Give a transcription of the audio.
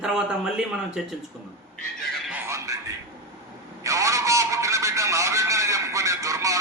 తర్వాత మళ్ళీ మనం చర్చించుకుందాం. జగన్మోహన్ రెడ్డి ఎవరికో పుట్టిన బిడ్డ నా బిడ్డని చెప్పుకునే.